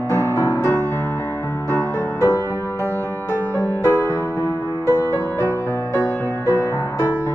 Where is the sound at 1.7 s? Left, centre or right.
Left.